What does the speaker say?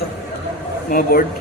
Mga board.